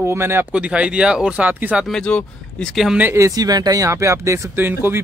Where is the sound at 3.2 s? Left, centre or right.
Right.